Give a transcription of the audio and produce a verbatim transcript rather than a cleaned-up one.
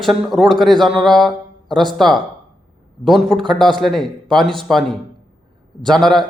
रोडकडे जाणारा रस्ता दोन फूट खड्डा असल्याने पाणीच पाणी. जाणाऱ्या.